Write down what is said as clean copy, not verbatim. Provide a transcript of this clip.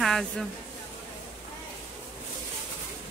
Raso.